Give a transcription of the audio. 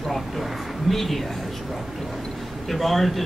Dropped off. Media has dropped off. There aren't